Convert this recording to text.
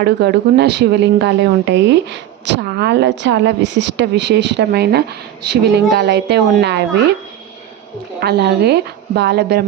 అడుగడుగున శివలింగాలే ఉంటాయి. చాలా చాలా విశిష్ట విశేషమైన శివలింగాలు అయితే ఉన్నాయి. అలాగే బాలబ్రహ్మ.